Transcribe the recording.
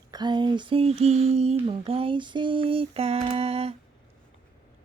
갈색이 뭐가 있을까?